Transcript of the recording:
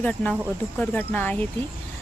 दुःखद घटना आहे ती.